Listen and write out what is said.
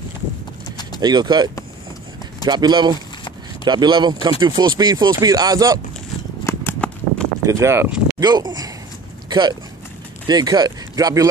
There you go, cut. Drop your level. Drop your level. Come through full speed, full speed, eyes up. Good job. Go. Cut. Dig, cut. Drop your level.